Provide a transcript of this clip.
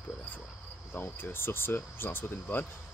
Peu à la fois. Donc, sur ce, je vous en souhaite une bonne.